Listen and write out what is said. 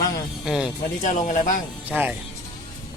บ้างอะ เออ วันนี้จะลงอะไรบ้าง ใช่